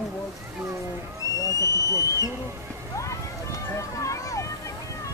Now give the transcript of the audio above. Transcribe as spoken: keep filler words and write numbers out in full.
Want to kuanza kituo Mturu.